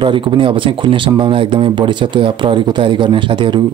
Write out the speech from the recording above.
प्रहरीको पनि अब चाहिँ खुल्ने सम्भावना एकदमै बढी छ। प्रहरीको तयारी गर्ने साथीहरू।